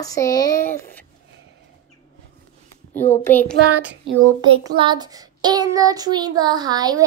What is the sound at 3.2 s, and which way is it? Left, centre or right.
Speech, centre.